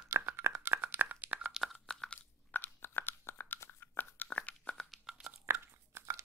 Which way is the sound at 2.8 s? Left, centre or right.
Left.